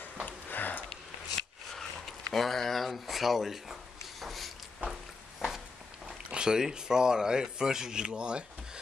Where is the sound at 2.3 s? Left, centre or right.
Centre.